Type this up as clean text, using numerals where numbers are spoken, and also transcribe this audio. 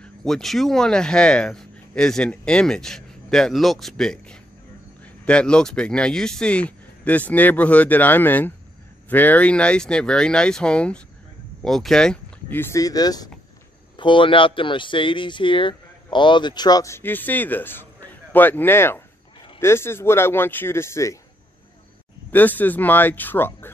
What you want to have is an image that looks big. That looks big. Now you see this neighborhood that I'm in. Very nice, very nice homes. Okay. You see this? Pulling out the Mercedes here. All the trucks. You see this. But now, this is what I want you to see. This is my truck.